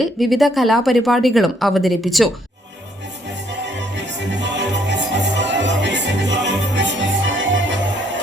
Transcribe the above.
വിവിധ കലാപരിപാടികളും അവതരിപ്പിച്ചു.